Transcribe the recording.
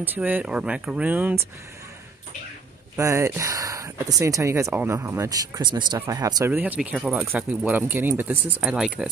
Into it, or macaroons. But at the same time, you guys all know how much Christmas stuff I have, so I really have to be careful about exactly what I'm getting. But this is, I like this.